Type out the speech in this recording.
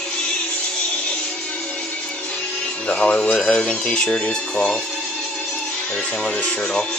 The Hollywood Hogan t-shirt is cloth. There's him with his shirt off.